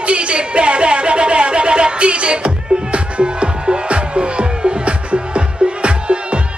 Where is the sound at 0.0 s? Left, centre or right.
Right.